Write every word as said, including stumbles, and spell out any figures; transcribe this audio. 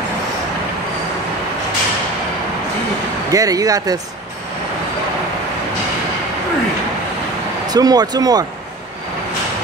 Get it, you got this. Two more, two more.